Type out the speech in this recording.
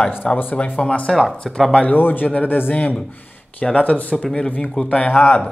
Tá? Você vai informar, sei lá, você trabalhou de janeiro a dezembro, que a data do seu primeiro vínculo está errada.